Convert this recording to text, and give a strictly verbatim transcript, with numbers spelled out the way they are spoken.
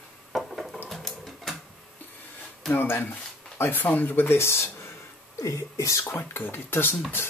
Now then, I found with this, it's quite good. It doesn't